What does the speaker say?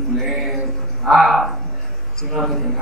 Mulher, sino que.